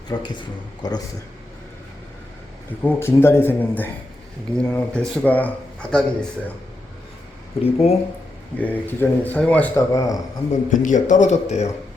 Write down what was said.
브라켓으로 걸었어요. 그리고 긴다리 세면대, 여기는 배수가 바닥에 있어요. 그리고 기존에 사용하시다가 한번 변기가 떨어졌대요.